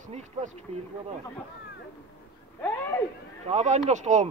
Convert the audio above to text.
Nicht, was gespielt wird. Hey! Schau andersrum.